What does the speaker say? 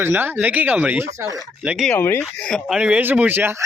ना lucky Kambli, lucky Kambli आणि वेशभूषा.